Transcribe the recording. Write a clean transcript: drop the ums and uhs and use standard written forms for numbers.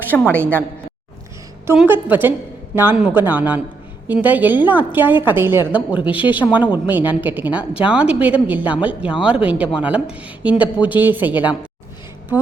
மோட்சம் அடைந்தான். துங்கத்வஜன் நான்முகனானான். இந்த எல்லா அத்தியாய கதையிலிருந்தும் ஒரு விசேஷமான உண்மை என்னன்னு கேட்டிங்கன்னா, ஜாதி பேதம் இல்லாமல் யார் வேண்டுமானாலும் இந்த பூஜையை செய்யலாம்.